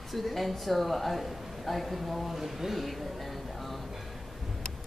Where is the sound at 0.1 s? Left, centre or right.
Centre.